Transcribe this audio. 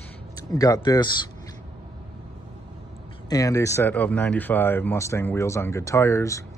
Got this and a set of 95 Mustang wheels on good tires.